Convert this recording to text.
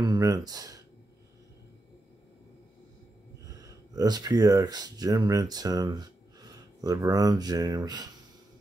Mint. SPX, Gem Mint 10, LeBron James.